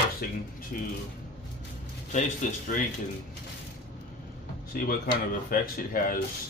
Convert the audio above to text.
Interesting to taste this drink and see what kind of effects it has.